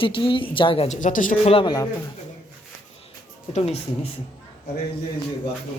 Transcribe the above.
প্রতিটি জায়গায় যথেষ্ট খোলামেলা। এটা নিচে নিচে। আরে এই যে বাথরুম।